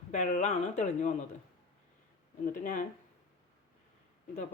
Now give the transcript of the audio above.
വെള്ളമാണ് തെളിഞ്ഞു വന്നത്. എന്നിട്ട് ഞാൻ.